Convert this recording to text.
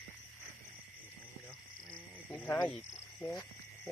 มีหาอีกแม่